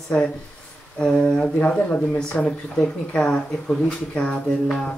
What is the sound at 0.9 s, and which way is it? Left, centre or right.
Speech, left.